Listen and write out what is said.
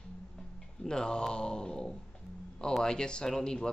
No. Oh, I guess I don't need weapons.